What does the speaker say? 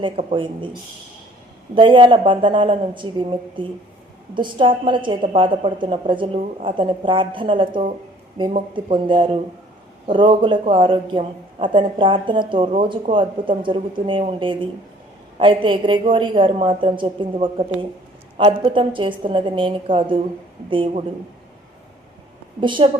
లేకపోయింది. దయ్యాల బంధనాల నుంచి విముక్తి. దుష్టాత్మల చేత బాధపడుతున్న ప్రజలు అతని ప్రార్థనలతో విముక్తి పొందారు. రోగులకు ఆరోగ్యం. అతని ప్రార్థనతో రోజుకో అద్భుతం జరుగుతూనే ఉండేది. అయితే గ్రెగోరీ గారు మాత్రం చెప్పింది ఒక్కటే, అద్భుతం చేస్తున్నది నేను కాదు, దేవుడు. బిషప్.